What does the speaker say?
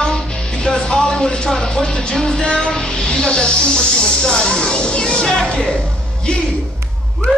Because Hollywood is trying to push the Jews down, you got that superhuman side of you. Check it! Yeah!